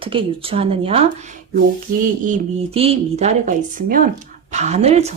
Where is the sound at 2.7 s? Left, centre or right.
Centre.